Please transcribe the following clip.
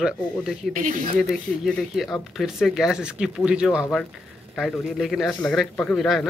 ओ देखिए देखिए, ये देखिए, ये देखिए, अब फिर से गैस इसकी पूरी जो हवा टाइट हो रही है, लेकिन ऐसा लग रहा है कि पक भी रहा है ना।